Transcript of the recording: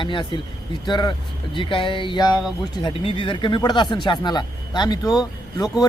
आम्ही असेल, इतर जी काय या गोष्टीसाठी निधी जर कमी पडत असेल शासनाला, तर आम्ही तो लोकवर.